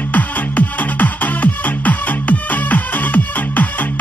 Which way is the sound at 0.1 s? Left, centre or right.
Left.